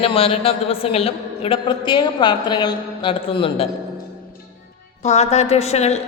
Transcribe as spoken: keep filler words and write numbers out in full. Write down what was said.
മരണ ദിവസങ്ങളിലും ഇവിടെ പ്രത്യേക പ്രാർത്ഥനകൾ നടത്തുന്നുണ്ട്. പാദരക്ഷകൾ.